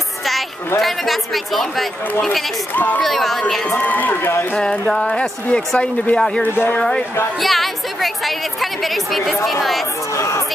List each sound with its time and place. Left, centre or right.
0.2 s a sound: centre
0.7 s a woman's voice: centre
2.7 s speech: left
3.0 s a woman's voice: centre
3.7 s speech: left
4.8 s speech: centre
6.4 s speech: left
7.3 s a woman's voice: centre
10.1 s speech: left